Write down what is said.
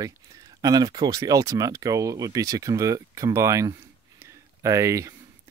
And then of course the ultimate goal would be to combine a